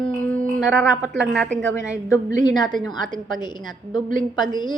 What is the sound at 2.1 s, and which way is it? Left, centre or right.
A woman's voice, centre.